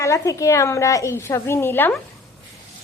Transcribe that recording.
মেলা থেকে আমরা এইসবই নিলাম।